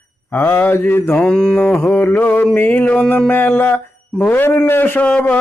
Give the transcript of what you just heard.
আজ ধন্য হলো মিলন মেলা, ভরল সবার।